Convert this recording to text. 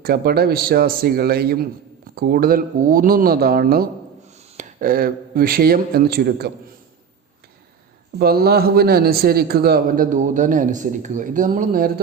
കപടവിശ്വാസികളെയും കൂടുതൽ ഊന്നുന്നതാണ് വിഷയം എന്ന് ചുരുക്കം. അപ്പോൾ അള്ളാഹുവിനെ അനുസരിക്കുക, അവന്റെ ദൂതനെ അനുസരിക്കുക, ഇത് നമ്മൾ നേരത്തെ